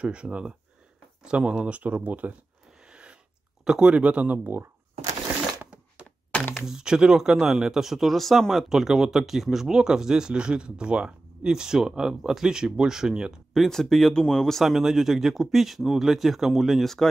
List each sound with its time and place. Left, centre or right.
0.0 s speech: right
2.9 s a sound: right
3.6 s speech: centre
3.9 s speech: right
6.5 s speech: centre
8.6 s speech: centre
13.5 s speech: centre
14.6 s speech: centre